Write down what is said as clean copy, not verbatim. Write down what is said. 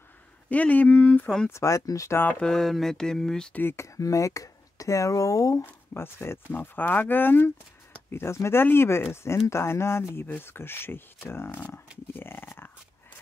Ihr Lieben, vom zweiten Stapel mit dem Mystic Meg Tarot, was wir jetzt mal fragen, wie das mit der Liebe ist in deiner Liebesgeschichte. Yeah.